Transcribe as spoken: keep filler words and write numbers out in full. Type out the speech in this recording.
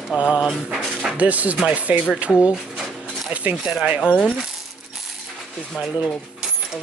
Um, this is my favorite tool I think that I own. Is my little